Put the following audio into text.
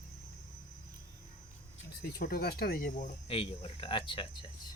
সেই ছোট গাছটার এই যে বড়। এই যে বড়টা, আচ্ছা আচ্ছা আচ্ছা।